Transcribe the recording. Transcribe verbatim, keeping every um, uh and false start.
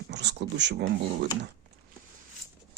Розкладу, щоб вам було видно.